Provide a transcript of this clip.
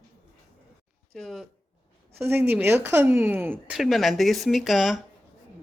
저 선생님 에어컨 틀면 안 되겠습니까?